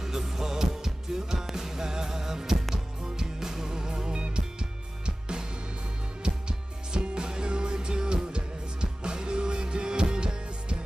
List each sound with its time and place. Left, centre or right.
0.0 s music: centre